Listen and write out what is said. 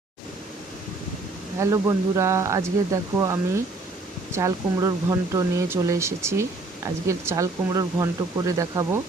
Hello বন্ধুরা, আজকে দেখো আমি চাল কুমড়োর ঘন্ট নিয়ে চলে এসেছি। আজকে চাল কুমড়োর ঘন্ট করে দেখাবো।